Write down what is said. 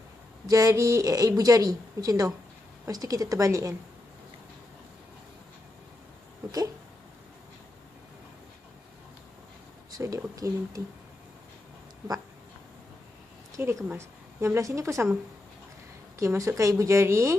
Ibu jari macam tu. Lepas tu kita terbalikkan. Okey. So dia okey nanti. Nampak? Okey, dia kemas. Yang belah sini pun sama. Okey, masukkan ibu jari.